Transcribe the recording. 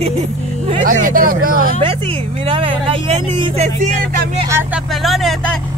Aquí está la cueva. Bessie, mira, ve, la Jenny dice, sí, también, hasta pelones está.